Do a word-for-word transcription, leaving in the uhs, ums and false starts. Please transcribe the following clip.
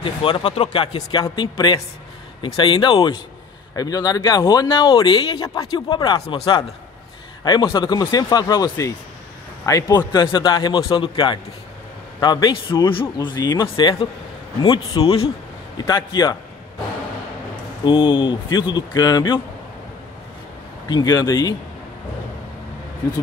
Fora pra trocar, que esse carro tem pressa. Tem que sair ainda hoje. Aí o milionário agarrou na orelha e já partiu pro abraço, moçada. Aí, moçada, como eu sempre falo pra vocês, a importância da remoção do cárter. Tava bem sujo os ímãs, certo? Muito sujo. E tá aqui, ó, o filtro do câmbio pingando aí. Filtro.